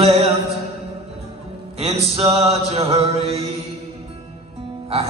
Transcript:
Left in such a hurry. I